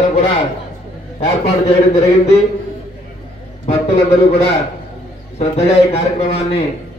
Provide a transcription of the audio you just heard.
కూడా ఏర్పాటు చేయడం జరిగింది. భక్తులందరూ కూడా శ్రద్ధగా ఈ కార్యక్రమాన్ని.